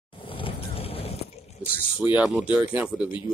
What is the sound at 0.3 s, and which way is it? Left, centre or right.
Vehicle, left.